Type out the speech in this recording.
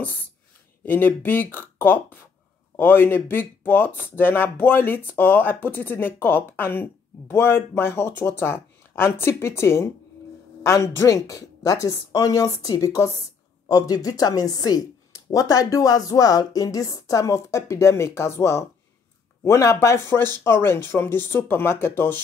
In a big cup or in a big pot, then I boil it or I put it in a cup and boil my hot water and tip it in and drink. That is onions tea because of the vitamin C. What I do as well in this time of epidemic as well, when I buy fresh orange from the supermarket or